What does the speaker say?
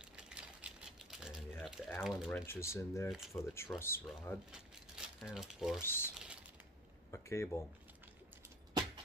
And you have the Allen wrenches in there for the truss rod, and of course a cable.